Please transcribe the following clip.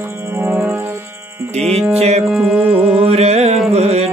दीचै पूरब।